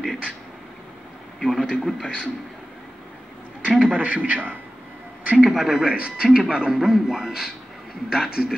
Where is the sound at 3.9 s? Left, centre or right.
Right.